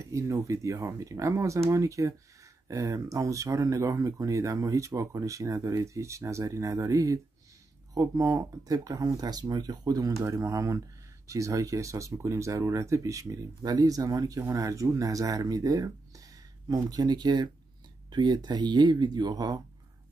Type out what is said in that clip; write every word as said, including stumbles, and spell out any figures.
این نوع ویدیوها می‌ریم. اما زمانی که آموزش ها رو نگاه می‌کنید اما هیچ واکنشی ندارید، هیچ نظری ندارید، خب ما طبق همون تصمیمایی که خودمون داریم و همون چیزهایی که احساس می‌کنیم ضرورت پیش می‌ریم. ولی زمانی که هنرجو نظر می‌ده، ممکنه که توی تهیه ویدیوها.